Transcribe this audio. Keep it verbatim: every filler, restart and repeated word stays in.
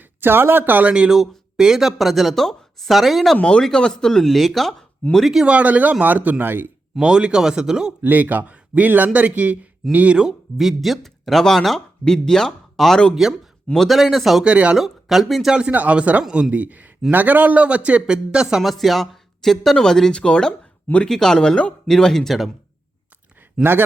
చాలా కాలనీలు పేద ప్రజలతో సరైన మౌలిక వసతులు లేక మురికివాడలుగా మారుతున్నాయి. మౌలిక వసతులు లేక వీళ్ళందరికీ నీరు, విద్యుత్, రవాణా, విద్య, ఆరోగ్యం మొదలైన సౌకర్యాలు కల్పించాల్సిన అవసరం ఉంది. నగరాల్లో వచ్చే పెద్ద సమస్య చెత్తను వదిలించుకోవడం, మురికి కాలువలను నిర్వహించడం. నగర.